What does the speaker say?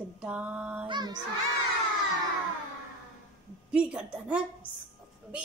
Dinosaur. Bigger than a.